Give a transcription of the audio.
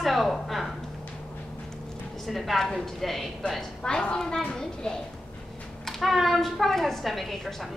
Also, just in a bad mood today, but... Why is she in a bad mood today? She probably has a stomach ache or something.